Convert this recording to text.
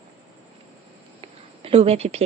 ဘယ်လိုပဲဖြစ်ဖြစ်။